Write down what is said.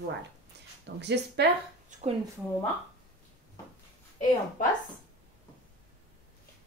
Voilà, donc j'espère تكون مفهومه et on passe.